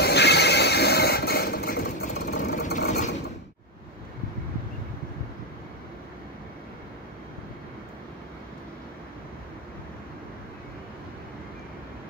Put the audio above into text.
(no speech)